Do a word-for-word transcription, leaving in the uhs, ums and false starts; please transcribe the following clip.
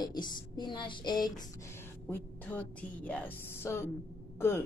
Spinach eggs with tortillas. So good.